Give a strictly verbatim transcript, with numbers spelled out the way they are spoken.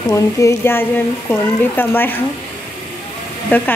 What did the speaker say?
खून की जांच में खून भी कम आया तो।